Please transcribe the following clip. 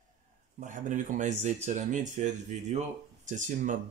مرحبا بكم أعزائي التلاميذ في هذا الفيديو تتمة.